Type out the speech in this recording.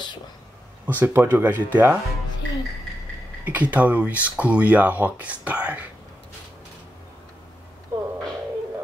Você pode jogar GTA? Sim. E que tal eu excluir a Rockstar? Ai, não.